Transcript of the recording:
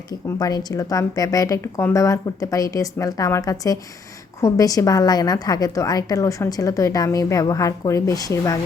একই কোম্পানি ছিল। তো আমি পেপায়াটা একটু কম ব্যবহার করতে পারি, এটা স্মেলটা আমার কাছে খুব বেশি ভালো লাগে না থাকে। তো আরেকটা লোশন ছিল, তো এটা আমি ব্যবহার করি বেশিরভাগ।